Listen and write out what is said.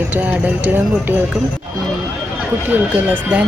അഡൽട്ടിനും കുട്ടികൾക്കും less than.